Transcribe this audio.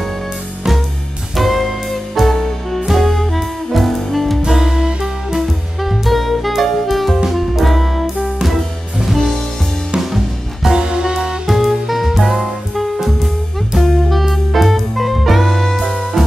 (no speech)